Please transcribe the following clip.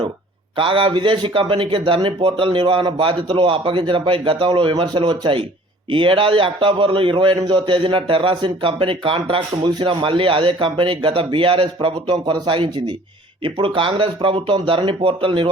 కాగా విదేశీ కంపెనీకి ధరణి పోర్టల్ నిర్వహణ బాధ్యతలు అప్పగించడంపై గతంలో విమర్శలు వచ్చాయి. ఈ ఏడాది అక్టోబర్లో 28వ తేదీన టెర్రాసిన్ కంపెనీ కాంట్రాక్ట్ ముగిసిన మళ్లీ అదే కంపెనీ గత బీఆర్ఎస్ ప్రభుత్వం కొనసాగించింది. ఇప్పుడు కాంగ్రెస్ ప్రభుత్వం ధరణి పోర్టల్.